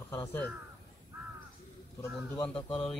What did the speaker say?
দরকার আছে? তোরা বন্ধু বান্ধব।